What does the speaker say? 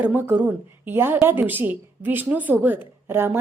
कर्म करून या दिवशी विष्णूसोबत रामा.